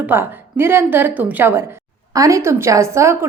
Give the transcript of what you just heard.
कृपा निरंतर तुमच्यावर आणि तुमच्या.